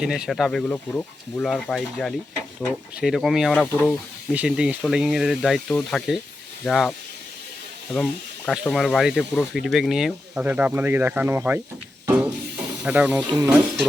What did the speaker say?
মেশিনের set up এগুলো পুরো বুলার, পাইপ, জালি। তো সেই রকমই আমরা পুরো মেশিনটি ইনস্টলিংয়ের দায়িত্ব থাকে, যা একদম কাস্টমার বাড়িতে পুরো ফিডব্যাক নিয়ে সেটা আপনাদেরকে দেখানো হয়। তো এটা নতুন নয়, পুরো।